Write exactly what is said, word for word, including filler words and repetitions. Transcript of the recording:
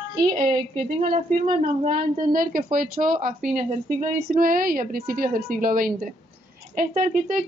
Y eh, que tenga la firma nos da a entender que fue hecho a fines del siglo diecinueve y a principios del siglo veinte. Este arquitecto